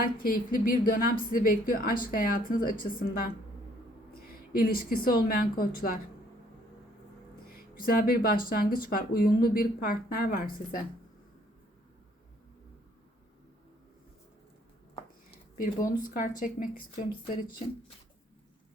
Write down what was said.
Keyifli bir dönem sizi bekliyor aşk hayatınız açısından. İlişkisi olmayan koçlar. Güzel bir başlangıç var. Uyumlu bir partner var size. Bir bonus kart çekmek istiyorum sizler için.